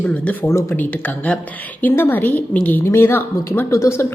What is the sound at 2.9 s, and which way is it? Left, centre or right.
Speech, left.